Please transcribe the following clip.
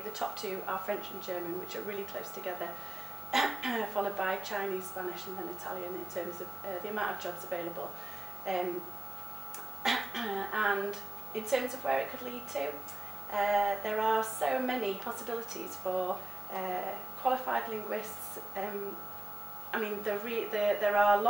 The top two are French and German, which are really close together, followed by Chinese, Spanish and then Italian in terms of the amount of jobs available. And in terms of where it could lead to, there are so many possibilities for qualified linguists. I mean, there are